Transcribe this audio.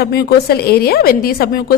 Submucosal area. When the submucosal